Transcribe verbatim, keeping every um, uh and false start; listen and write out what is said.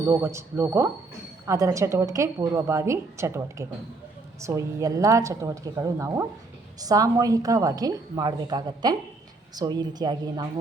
Logo logo ಅದರ ಚಟುವಟಿಕೆ ಪೂರ್ವಭಾವಿ ಚಟುವಟಿಕೆಗಳು. ಸೊ ಈ ಎಲ್ಲ ಚಟುವಟಿಕೆಗಳು ನಾವು ಸಾಮೂಹಿಕವಾಗಿ ಮಾಡಬೇಕಾಗತ್ತೆ. ಸೊ ಈ ರೀತಿಯಾಗಿ ನಾವು.